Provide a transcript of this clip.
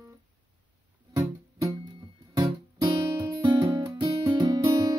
(no speech)